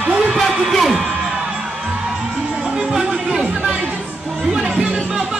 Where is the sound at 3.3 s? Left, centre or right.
Centre.